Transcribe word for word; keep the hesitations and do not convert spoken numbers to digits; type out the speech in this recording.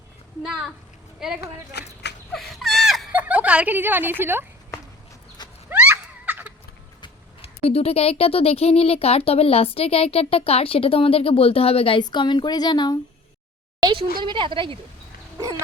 না, এরকম এরকম। ও কালকে নিজে বানিয়েছিল। ওই দুটো ক্যারেক্টার তো দেখেই নিলে কার, তবে লাস্টের ক্যারেক্টারটা কার সেটা তোমাদেরকে বলতে হবে গাইস, কমেন্ট করে জানাও। এই সুন্দর মেয়েটা এতটাই কিন্তু।